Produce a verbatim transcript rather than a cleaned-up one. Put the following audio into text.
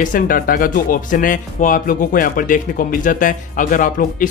Data का जो option है वो आप लोगों को यहाँ पर देखने को मिल जाता है। अगर आप लोग इस